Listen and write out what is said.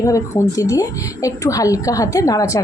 এভাবে খুন্তি দিয়ে একটু হালকা হাতে নাড়াচাড়া।